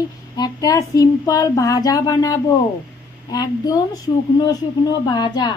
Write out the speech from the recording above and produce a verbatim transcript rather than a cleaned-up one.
একটা সিম্পল ভাজা বানাবো, একদম শুকনো শুকনো ভাজা।